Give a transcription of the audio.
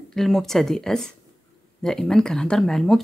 للمبتدئات، دائما كنهضر مع.